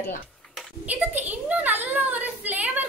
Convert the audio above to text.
இதுக்கு இன்னும் நல்ல ஒரு ஃப்ளேவர்.